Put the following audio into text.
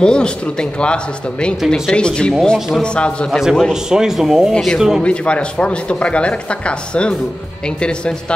Monstro tem classes também, então tem três tipos de monstro, lançados até as hoje. Evoluções do monstro. Ele evolui de várias formas, então pra galera que tá caçando, é interessante estar.